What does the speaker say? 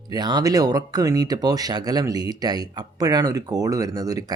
രാവിലെ ഉറക്കം എണീറ്റപ്പോൾ ശകലം ലേറ്റായി. അപ്പോഴാണ് ഒരു കോള് വരുന്നത്, ഒരു